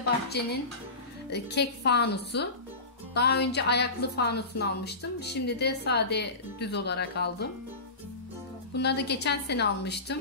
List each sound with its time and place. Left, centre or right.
0.3 s a woman's voice: left
8.7 s a woman's voice: left